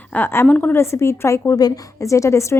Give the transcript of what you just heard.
এমন কোনো recipe try করবেন যেটা রেস্টুরেন্ট।